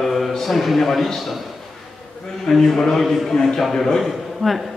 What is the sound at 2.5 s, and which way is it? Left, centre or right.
A man's voice, centre.